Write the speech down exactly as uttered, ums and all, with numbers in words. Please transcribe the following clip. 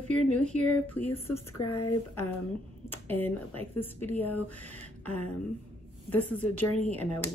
If you're new here, please subscribe um, and like this video. Um, this is a journey and I would